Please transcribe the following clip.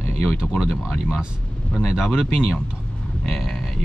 良いところでもあります。これね、ダブルピニオンと、